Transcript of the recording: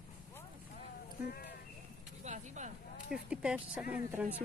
50 pesos ang entrance.